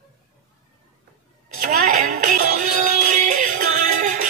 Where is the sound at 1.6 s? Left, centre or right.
Right.